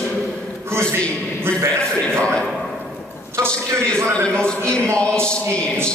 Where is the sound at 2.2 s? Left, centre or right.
Centre.